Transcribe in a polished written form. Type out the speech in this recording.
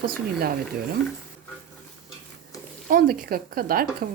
Fasulye ilave ediyorum. 10 dakika kadar.